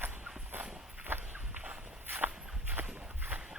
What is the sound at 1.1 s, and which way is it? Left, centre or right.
Walk, right.